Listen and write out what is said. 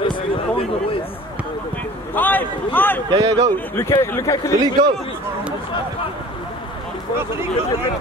Yeah, go. Look at Khalid, go.